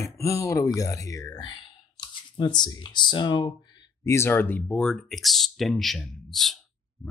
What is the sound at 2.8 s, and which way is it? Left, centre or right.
Speech, left.